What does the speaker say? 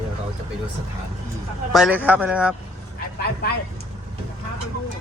เราจะไปดูสถานที่ ไปเลยครับไปเลยครับ ไปไปไป